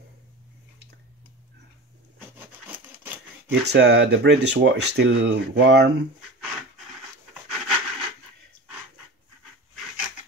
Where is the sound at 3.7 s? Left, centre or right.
Right.